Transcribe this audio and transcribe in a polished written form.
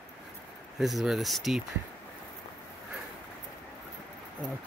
This is where the steep